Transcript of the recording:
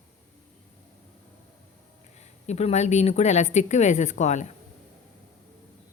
ఇప్పుడు మళ్ళీ దీన్ని కూడా ఎలాస్టిక్ వేసేసుకోవాలి.